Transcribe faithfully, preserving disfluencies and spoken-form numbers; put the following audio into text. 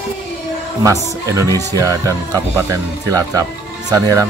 Emas Indonesia dan Kabupaten Cilacap. Saniran.